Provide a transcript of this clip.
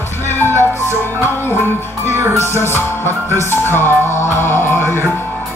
Left so no one hears us but the sky.